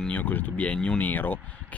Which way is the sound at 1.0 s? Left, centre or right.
Left.